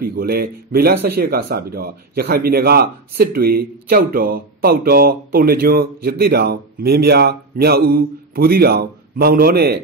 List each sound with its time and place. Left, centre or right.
0.0 s speech: right